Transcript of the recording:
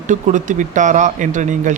விட்டு கொடுத்து விட்டாரா என்று நீங்கள்.